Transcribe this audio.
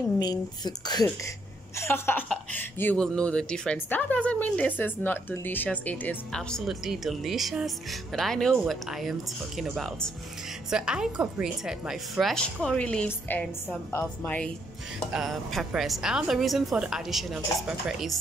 Mean to cook. You will know the difference. That doesn't mean this is not delicious. It is absolutely delicious, but I know what I am talking about. So I incorporated my fresh curry leaves and some of my peppers. And the reason for the addition of this pepper is